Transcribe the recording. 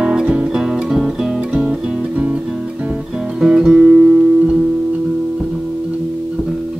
(no speech)